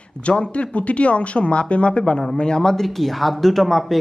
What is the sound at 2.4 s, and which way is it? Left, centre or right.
Speech, left.